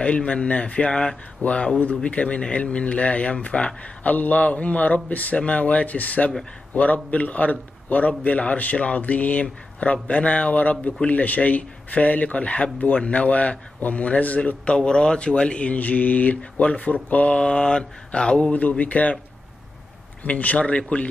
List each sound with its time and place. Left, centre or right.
0.0 s mantra: left
2.0 s speech: left
14.8 s speech: centre; by 17.4 s left
17.4 s mantra: left
18.5 s speech: left
20.2 s speech: left